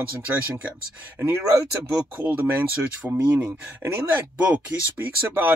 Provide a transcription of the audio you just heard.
Concentration camps. And he wrote a book called A Man's Search for Meaning. And in that book, he speaks about